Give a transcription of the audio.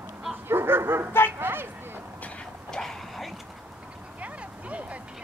Geras draugas.